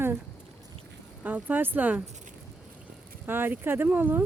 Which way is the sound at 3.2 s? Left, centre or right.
Right.